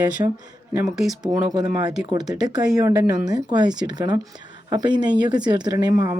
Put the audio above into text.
ശേഷം നമുക്ക് ഈ സ്പൂണൊക്കെ ഒന്ന് മാറ്റി കൊടുത്തിട്ട് കൈ കൊണ്ട് തന്നെ ഒന്ന് കുഴച്ചെടുക്കണം. അപ്പോൾ ഈ നെയ്യൊക്കെ ചേർത്തിട്ടുണ്ടെങ്കിൽ മാവ്.